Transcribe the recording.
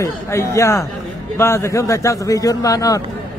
អាយ៉ាបាទសង្ឃឹមថាចាប់សវីយន្តបានអត់?